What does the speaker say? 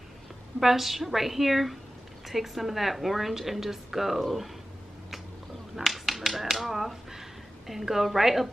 Brush right here, take some of that orange and just go knock some of that off and go right